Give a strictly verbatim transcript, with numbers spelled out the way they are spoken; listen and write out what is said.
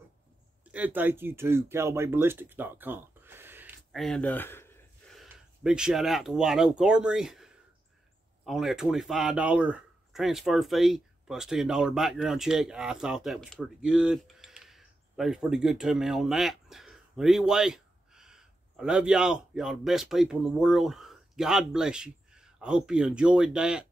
And thank you to Callaway Ballistics dot com. And uh, big shout out to White Oak Armory. Only a twenty-five dollar transfer fee plus ten dollar background check. I thought that was pretty good. They was pretty good to me on that. But anyway, I love y'all. Y'all the best people in the world. God bless you. I hope you enjoyed that.